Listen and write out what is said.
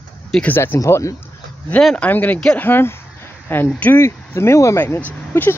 Because that's important. Then I'm going to get home and do the mealworm maintenance, which is